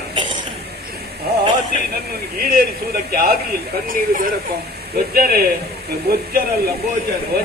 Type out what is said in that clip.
ಆ ಆಸೆ ನನ್ನನ್ನು ಈಡೇರಿಸುವುದಕ್ಕೆ ಆಗಲಿಲ್ಲ. ಕಣ್ಣೀರು ಬೇಡಪ್ಪ. ಬೊಜ್ಜರೇ. ಬೊಜ್ಜರಲ್ಲ, ಭೋಜರ.